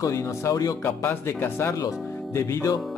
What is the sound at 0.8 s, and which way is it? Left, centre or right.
Speech, left.